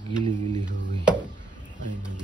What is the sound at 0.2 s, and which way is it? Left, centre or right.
Mantra, centre.